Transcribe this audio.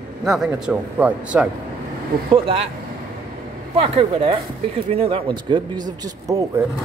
Nothing at all. Right, so we'll put that back over there because we know that one's good because I've just bought it.